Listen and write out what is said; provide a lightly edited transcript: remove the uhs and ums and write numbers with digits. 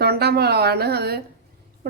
തൊണ്ടമുളകാണ് അത്.